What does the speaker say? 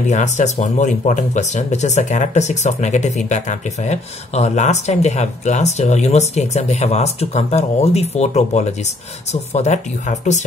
Be asked as one more important question, which is the characteristics of negative feedback amplifier. Last university exam they have asked to compare all the four topologies. So for that you have to